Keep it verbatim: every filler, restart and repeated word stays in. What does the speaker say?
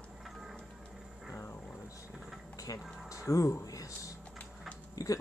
Uh, what is it? Candy two, yes. You could.